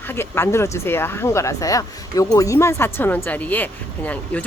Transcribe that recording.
하게 만들어 주세요 한 거라서요. 요거 24,000원짜리에 그냥 요.